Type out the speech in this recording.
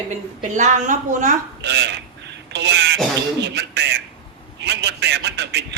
เป็นล่างเนาะปูเนาะ เออ เพราะว่าตัวบนมันแตก มันบ่แตกมันต้องเป็น